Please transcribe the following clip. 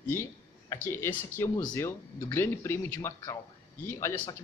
E aqui, esse aqui é o museu do Grande Prêmio de Macau. E olha só que